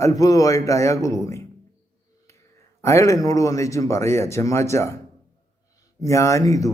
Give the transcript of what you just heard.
അത്ഭുതമായിട്ട് അയാൾക്ക് തോന്നി. അയാൾ എന്നോട് വന്നേച്ചും പറയുക, ചെമ്മാച്ച, ഞാൻ.